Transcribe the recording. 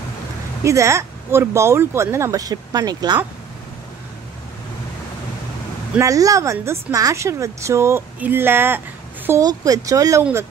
இதை ஒரு பவுலுக்கு வந்து நம்ம ஷிஃப்ட் பண்ணிக்கலாம். நல்லா வந்து ஸ்மாஷர் வச்சோ இல்லை ஃபோக் வச்சோ இல்லை உங்கள்